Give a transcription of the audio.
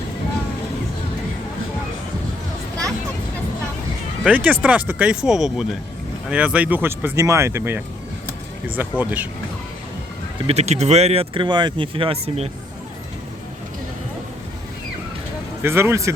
Страшно чи не страшно? Та яке страшно, кайфово буде. А я зайду, хоч познімаю тебе, як ти заходиш. Тобі такі двері відкривають, ніфіга собі. Ти за руль сідаєш.